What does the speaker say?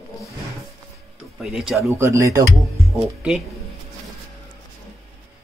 तो पहले चालू कर लेता हूँ। ओके।